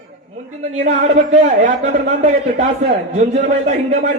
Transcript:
ಮುಂದಿನ ನೀನ ಆಡ್ಬೇಕ, ಯಾಕಂದ್ರ ನಂದಾಗೈತಿ ಟಾಸ್. ಜುಂಜರ್ ಬೈಲ್ದಾಗ ಹಿಂಗ ಮಾಡಿ.